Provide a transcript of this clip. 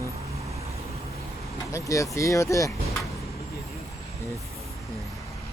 สังเกตสีว่าติ นี่